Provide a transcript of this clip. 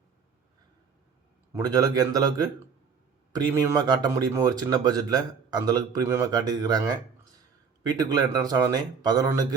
முடிஞ்ச அளவுக்கு எந்த அளவுக்கு ப்ரீமியமாக காட்ட முடியுமோ ஒரு சின்ன பட்ஜெட்டில் அந்தளவுக்கு ப்ரீமியமாக காட்டியிருக்கிறாங்க. வீட்டுக்குள்ளே என்ட்ரன்ஸ் ஆனோடனே 11க்கு.